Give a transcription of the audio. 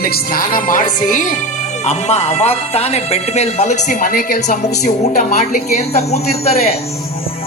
ಸ್ನಾನ ಮಾಡಿಸಿ ಅಮ್ಮ ಅವಾಗ ತಾನೇ ಬೆಡ್ ಮೇಲೆ ಮಲಗಿಸಿ ಮನೆ ಕೆಲಸ ಮುಗಿಸಿ ಊಟ ಮಾಡ್ಲಿಕ್ಕೆ ಅಂತ ಕೂತಿರ್ತಾರೆ.